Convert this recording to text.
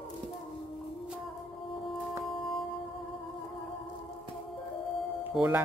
Vô lăng.